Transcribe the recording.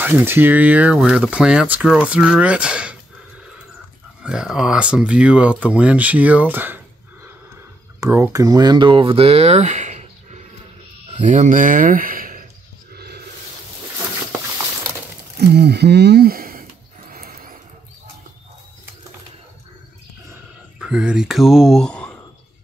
Interior where the plants grow through it. That awesome view out the windshield. Broken window over there. And there. Pretty cool.